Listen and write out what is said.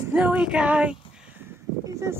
Snowy guy. He's a